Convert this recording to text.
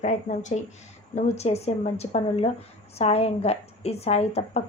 ప్రయత్నం చెయ్యి. నువ్వు చేసే మంచి పనుల్లో సాయంగా ఈ సాయి తప్ప.